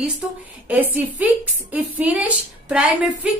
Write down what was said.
Esse Fix e Finish Primer Fix.